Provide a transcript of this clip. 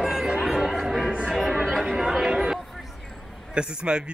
Das ist mal wieder.